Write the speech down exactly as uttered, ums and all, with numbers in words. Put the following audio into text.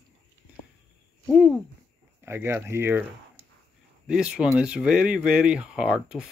Woo! I got here. This one is very, very hard to